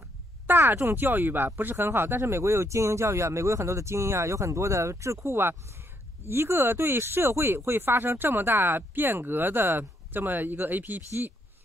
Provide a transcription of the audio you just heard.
大众教育吧，不是很好，但是美国有精英教育啊，美国有很多的精英啊，有很多的智库啊。一个对社会会发生这么大变革的这么一个 APP。